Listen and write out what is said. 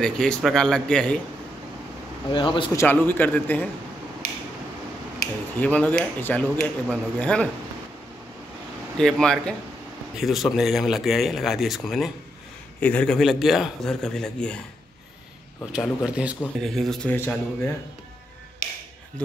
देखिए इस प्रकार लग गया है। अब यहाँ पर इसको चालू भी कर देते हैं। देखिए ये बंद हो गया, ये चालू हो गया, ये बंद हो गया, है ना, टेप मार के। देखिए दोस्तों अपने जगह में लग गया, ये लगा दिया इसको मैंने। इधर का भी लग गया, उधर का भी लग गया है। तो अब चालू करते हैं इसको। देखिए दोस्तों ये चालू हो गया।